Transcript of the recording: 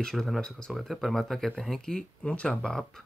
श्रोता में आपका स्वागत है। परमात्मा कहते हैं कि ऊंचा बाप।